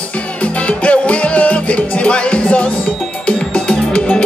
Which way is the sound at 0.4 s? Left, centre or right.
Left.